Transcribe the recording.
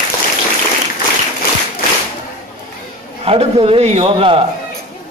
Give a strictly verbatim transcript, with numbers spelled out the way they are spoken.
அடுத்தது யோகா.